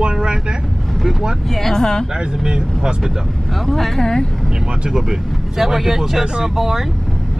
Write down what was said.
One right there, big one. Yes. That is the main hospital. Okay. In Montego Bay. Is that where your children were born?